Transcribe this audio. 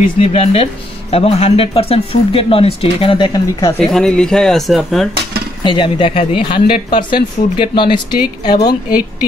Disney ব্র্যান্ডের এবং 100% fruit gate non stick. এখানে দেখেন লেখা আছে, এখানে লেখাই আছে আপনার, এই যে আমি দেখা দিই, 100% fruit gate non stick এবং 80।